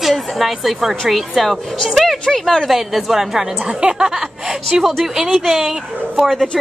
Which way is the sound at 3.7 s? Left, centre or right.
Centre.